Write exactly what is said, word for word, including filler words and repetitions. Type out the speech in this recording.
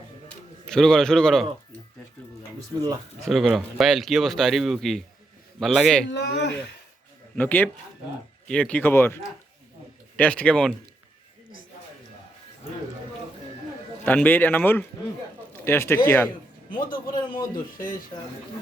শুরু করো, শুরু করো, শুরু করো। পায়েল, কি অবস্থা? রিভিউ কি ভাল লাগে? নকিব, কি কি খবর? টেস্ট কেমন? তানবীর, এনামুল, টেস্টের কি হাল? মধুপুরের মধু সেই।